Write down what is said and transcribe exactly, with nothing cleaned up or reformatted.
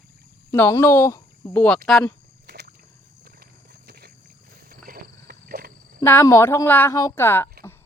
หนองโนบวกกัน นาหมอทองลาเฮากะ